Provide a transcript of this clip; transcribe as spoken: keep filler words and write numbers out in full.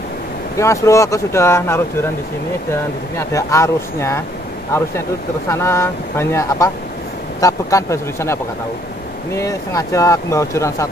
Oke Mas Bro, aku sudah naruh joran di sini dan di sini ada arusnya. Arusnya itu tersana banyak apa? Cabekan bahasa Indonesia apa nggak tahu. Ini sengaja aku bawa joran satu.